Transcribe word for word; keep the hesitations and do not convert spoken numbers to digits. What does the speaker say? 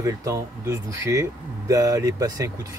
Avez le temps de se doucher, d'aller passer un coup de fil.